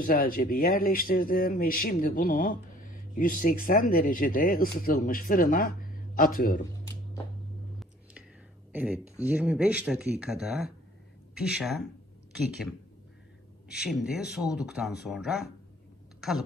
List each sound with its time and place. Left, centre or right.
0.0 s speech: left
8.7 s speech: centre
13.8 s speech: centre